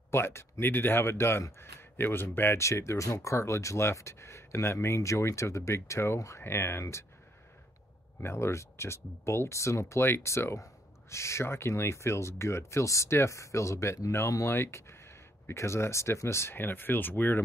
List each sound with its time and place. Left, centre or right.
0.1 s speech: left
6.4 s speech: left
8.2 s speech: left